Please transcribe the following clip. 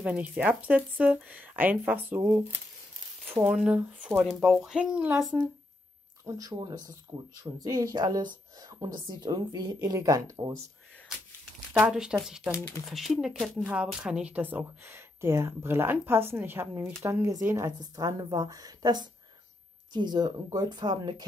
Wenn ich sie absetze, einfach so vorne vor dem Bauch hängen lassen und schon ist es gut. Schon sehe ich alles und es sieht irgendwie elegant aus. Dadurch, dass ich dann verschiedene Ketten habe, kann ich das auch der Brille anpassen. Ich habe nämlich dann gesehen, als es dran war, dass diese goldfarbene